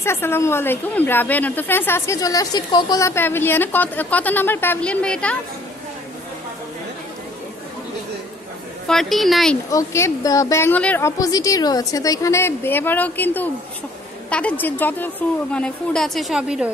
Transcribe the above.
আসসালামু আলাইকুম, আমি রাবেয়া। তো ফ্রেন্ডস, আজকে চলে আসছি কোকোলা প্যাভিলিয়নে। কত নাম্বার প্যাভিলিয়ন ভাই এটা? 49। ওকে, বেঙ্গলের অপোজিটই রয়েছে। তো এখানে এবারও কিন্তু তাদের যে যত মানে ফুড আছে সবই রয়েছে।